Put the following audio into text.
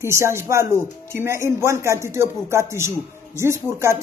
Tu ne changes pas l'eau. Tu mets une bonne quantité pour 4 jours. Juste pour 4.